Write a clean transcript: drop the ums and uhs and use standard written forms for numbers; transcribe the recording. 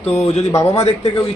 তো যদি বাবা মা দেখতে কেউ।